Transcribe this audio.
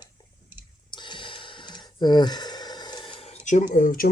В чому